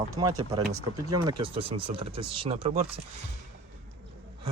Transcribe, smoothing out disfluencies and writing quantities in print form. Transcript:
Автоматі, передні склопідйомники, 173 тисячі на приборці.